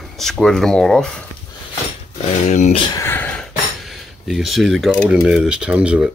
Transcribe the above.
Squirted them all off, and you can see the gold in there, there's tons of it.